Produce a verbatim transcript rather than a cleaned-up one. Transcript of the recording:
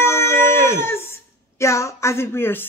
Yes! Y'all, I think we are